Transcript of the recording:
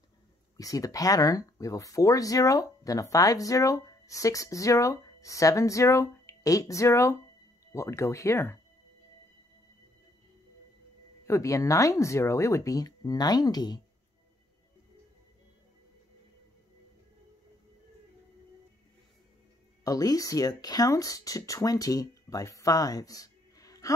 We see the pattern. We have a 4 0, then a 5 0, 6 0, 7 0, 8 0. What would go here? It would be a 9 0. It would be 90. Alicia counts to 20 by fives.